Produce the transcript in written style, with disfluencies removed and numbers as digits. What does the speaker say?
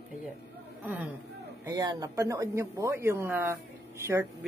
Ayan. Ayan, napanood niyo po yung short.